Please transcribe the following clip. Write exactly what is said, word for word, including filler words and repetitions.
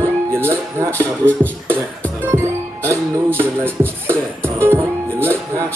You like how I break it down. I know you like my style. You like how.